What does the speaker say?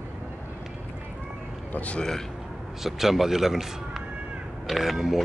That's the September the 11th Memorial.